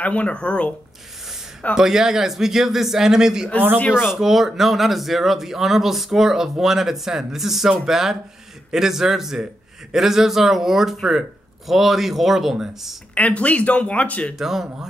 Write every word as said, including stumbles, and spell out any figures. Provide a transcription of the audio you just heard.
I want to hurl. Uh, But yeah, guys, we give this anime the honorable zero. score. No, not a zero. The honorable score of one out of ten. This is so bad, it deserves it. It deserves our award for quality horribleness. And please don't watch it. Don't watch.